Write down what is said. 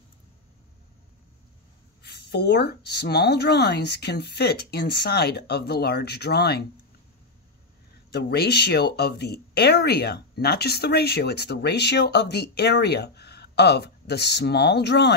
Four small drawings can fit inside of the large drawing. The ratio of the area, not just the ratio, it's the ratio of the area of the small drawing.